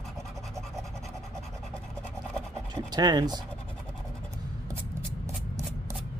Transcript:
Two tens.